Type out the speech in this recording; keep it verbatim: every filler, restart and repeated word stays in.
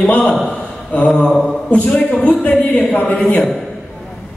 Мало. У человека будет доверие к вам или нет?